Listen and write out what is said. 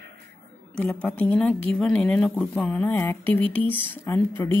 இதில் பார்த்தீங்கன்னா கிவன் என்னென்ன கொடுப்பாங்கன்னா ஆக்டிவிட்டீஸ் அண்ட்.